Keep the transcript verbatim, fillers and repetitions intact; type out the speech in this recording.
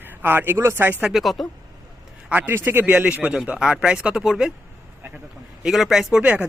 আর এগুলো সাইজ থাকবে কত? আটত্রিশ থেকে বিয়াল্লিশ পর্যন্ত। আর প্রাইস কত পড়বে? এগুলোর প্রাইস পড়বে এক।